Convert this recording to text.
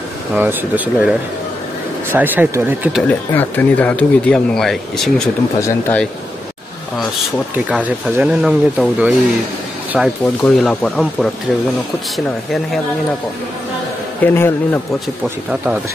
ꯁꯤꯗꯁꯨ ꯂꯩꯔꯦ। ꯁꯥꯏ ꯁꯥꯏ ꯇꯣꯏꯂꯦꯠꯀꯤ ꯇꯣꯏꯂꯦꯠ ꯉꯥꯛꯇꯅꯤꯗ, ꯑꯗꯨꯒꯤꯗꯤ ꯌꯥꯝ ꯅꯨꯡꯉꯥꯏ, ꯏꯁꯤꯡꯁꯨ ꯑꯗꯨꯝ ꯐꯖꯅ ꯇꯥꯏ। ꯁꯣꯠ ꯀꯩꯀꯥꯁꯦ ꯐꯖꯅ ꯅꯝꯒꯦ ꯇꯧꯕꯗꯣ ꯑꯩ ꯇ꯭ꯔꯥꯏꯄꯣꯠ ꯒꯣꯔꯤꯂꯥ ꯄꯣꯠ ꯑꯃ ꯄꯨꯔꯛꯇ꯭ꯔꯦ, ꯑꯗꯨꯅ ꯈꯨꯠꯁꯤꯅ ꯍꯦꯟ ꯍꯦꯜꯅꯤꯅꯀꯣ, ꯍꯦꯟ ꯍꯦꯜꯅꯤꯅ ꯄꯣꯠꯁꯦ ꯄꯣꯠꯁꯤ ꯇꯥ ꯇꯥꯗ꯭ꯔꯦ।